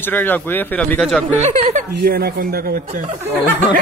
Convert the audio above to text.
का चाकू है फिर अभी का चाकू है? ये एनाकोंडा का बच्चा है।